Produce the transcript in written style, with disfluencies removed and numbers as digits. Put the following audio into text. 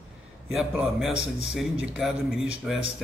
e a promessa de ser indicado ministro do STF.